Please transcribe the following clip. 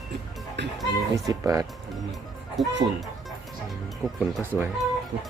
อันนี้ นี่10 บาท อันนี้มันคุกฝุ่น คุกฝุ่นก็สวยคุก